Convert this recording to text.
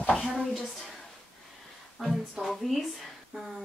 Can we just uninstall these?